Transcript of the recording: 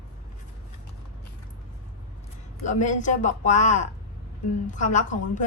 Romance Angel บอกว่าความรักของเพื่อน